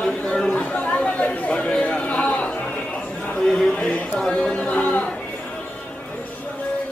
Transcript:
देवताभिवन्दनम्।